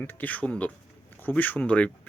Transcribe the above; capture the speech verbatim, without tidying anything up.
কি সুন্দর, খুবই সুন্দর এই।